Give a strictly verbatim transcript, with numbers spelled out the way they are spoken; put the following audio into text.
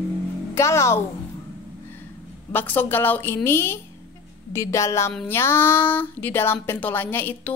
Galau. Bakso galau ini di dalamnya, di dalam pentolannya itu.